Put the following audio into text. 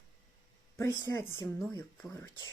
Присядь зі мною поруч.